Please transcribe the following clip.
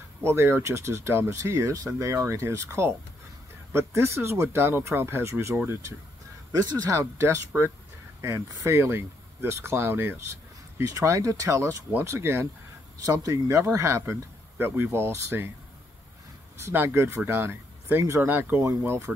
Well, they are just as dumb as he is, and they are in his cult. But this is what Donald Trump has resorted to. This is how desperate and failing this clown is. He's trying to tell us, once again, something never happened that we've all seen. This is not good for Donnie. Things are not going well for